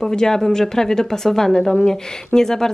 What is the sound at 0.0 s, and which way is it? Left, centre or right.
A woman's voice, centre.